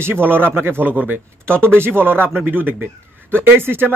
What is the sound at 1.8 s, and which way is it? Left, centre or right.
Speech, right.